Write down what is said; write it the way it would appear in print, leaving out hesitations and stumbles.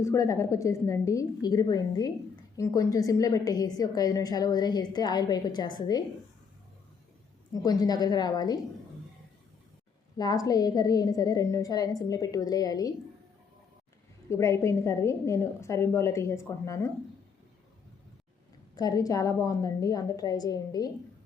పులుసు కూడా దగ్గరకు వచ్చేసిందండి, ఎగిరిపోయింది. ఇంకొంచెం సిమ్లో పెట్టేసి ఒక 5 నిమిషాలు వదిలేసేస్తే ఆయిల్ పైకి వచ్చేస్తుంది. ఇంకొంచెం దగ్గరికి రావాలి. లాస్ట్లో ఏ కర్రీ అయినా సరే 2 నిమిషాలు అయినా సిమ్లో పెట్టి వదిలేయాలి. ఇప్పుడు అయిపోయింది కర్రీ. నేను సర్వింగ్ బౌల్లో తీసేసుకుంటున్నాను. కర్రీ చాలా బాగుందండి, అందరూ ట్రై చేయండి.